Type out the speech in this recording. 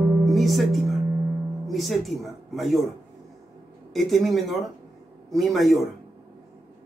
Mi séptima mayor. Este es mi menor, mi mayor.